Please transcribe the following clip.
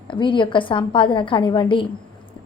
వీరి యొక్క సంపాదన కానివ్వండి.